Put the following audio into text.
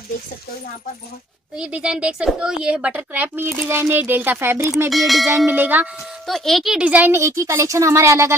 देख सकते हो यहाँ पर बहुत, तो ये डिजाइन देख सकते हो, ये बटर क्रैप में ये डिजाइन है, डेल्टा फैब्रिक में भी ये डिजाइन मिलेगा। तो एक ही डिजाइन एक ही कलेक्शन हमारे अलग।